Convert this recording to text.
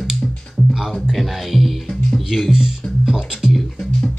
How can I use Hotcue?